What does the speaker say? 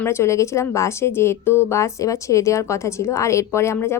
আমরা চলে গেছিলাম বাসে, যেহেতু বাস এবার ছেড়ে দেওয়ার কথা ছিল। আর এরপরে আমরা যাব।